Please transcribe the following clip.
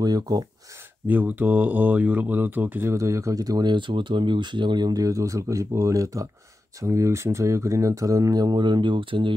보였고 미국도 유럽보다 더 규제가 더 약하기 때문에 애초부터 미국 시장을 염두에 두었을 것이 뻔했다. 1964에 그린은 다른 약물을 미국 전역에.